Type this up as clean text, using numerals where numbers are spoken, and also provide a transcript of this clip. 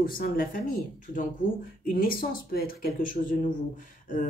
Au sein de la famille. Tout d'un coup, une naissance peut être quelque chose de nouveau.